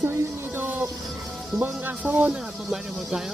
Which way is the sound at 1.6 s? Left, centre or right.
Right.